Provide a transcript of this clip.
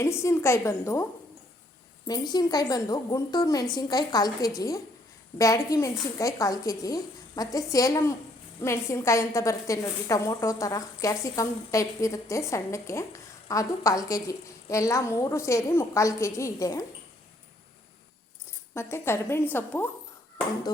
ಮೆಣಸಿನ್ಕಾಯಿ ಬಂದು ಗುಂಟೂರು ಮೆಣಸಿನ್ಕಾಯಿ 1/4 ಕೆಜಿ, ಬ್ಯಾಡಗಿ ಮೆಣಸಿನ್ಕಾಯಿ 1/4 ಕೆಜಿ, ಮತ್ತು ಸೇಲಂ ಮೆಣಸಿನ್ಕಾಯಿ ಅಂತ ಬರುತ್ತೆ ನೋಡಿ, ಟೊಮೊಟೊ ಥರ ಕ್ಯಾಪ್ಸಿಕಮ್ ಟೈಪ್ ಇರುತ್ತೆ ಸಣ್ಣಕ್ಕೆ, ಅದು 1/4 ಕೆಜಿ. ಎಲ್ಲ ಮೂರು ಸೇರಿ 3/4 ಕೆಜಿ ಇದೆ. ಮತ್ತು ಕರಿಬೇವಿನ ಸೊಪ್ಪು ಒಂದು.